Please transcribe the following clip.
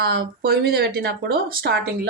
పొయ్యి మీద పెట్టినప్పుడు స్టార్టింగ్లో.